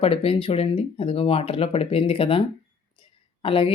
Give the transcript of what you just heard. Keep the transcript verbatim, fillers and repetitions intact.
పడిపోయింది చూడండి, అదిగో వాటర్లో పడిపోయింది కదా. అలాగే.